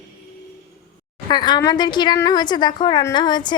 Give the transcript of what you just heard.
আর আমাদের কি রান্না হয়েছে দেখো, রান্না হয়েছে।